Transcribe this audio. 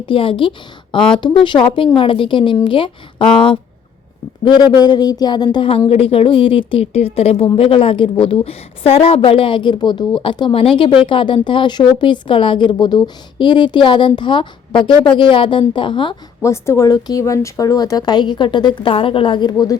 ರೀತಿಯಾಗಿ ತುಂಬ ಶಾಪಿಂಗ್ ಮಾಡೋದಕ್ಕೆ ನಿಮಗೆ ಬೇರೆ ಬೇರೆ ರೀತಿಯಾದಂತಹ ಅಂಗಡಿಗಳು ಈ ರೀತಿ ಇಟ್ಟಿರ್ತಾರೆ. ಬೊಂಬೆಗಳಾಗಿರ್ಬೋದು, ಸರ ಬಳೆ ಆಗಿರ್ಬೋದು, ಅಥವಾ ಮನೆಗೆ ಬೇಕಾದಂತಹ ಶೋ ಪೀಸ್ಗಳಾಗಿರ್ಬೋದು, ಈ ರೀತಿಯಾದಂತಹ ಬಗೆ ಬಗೆಯಾದಂತಹ ವಸ್ತುಗಳು, ಕೀ ಬಂಚ್ಗಳು ಅಥವಾ ಕೈಗೆ ಕಟ್ಟೋದಕ್ಕೆ ದಾರಗಳಾಗಿರ್ಬೋದು.